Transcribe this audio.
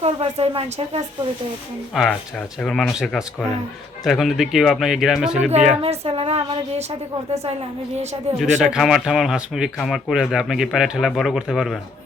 করবার চাই, মানুষের কাজ করি তো এখন। আচ্ছা আচ্ছা, এখন মানুষের কাজ করেন। তো এখন যদি কেউ আপনাকে গ্রামে ছেলে বিয়ে, গ্রামের ছেলেরা আমার বিয়ে শাদী করতে চাইলে আমি বিয়ে শাদী যদি একটা খামার টামার হাঁস মুরগি খামার করে দেয়, আপনি কি প্যারা ঠেলা বড় করতে পারবেন?